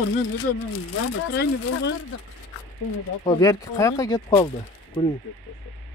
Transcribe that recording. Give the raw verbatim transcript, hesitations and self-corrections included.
Мен эже, мен баягы крайний болбойм. О, берки каяка кетип калды? Гүл.